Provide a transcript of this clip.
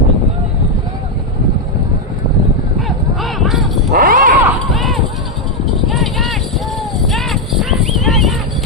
ఆ!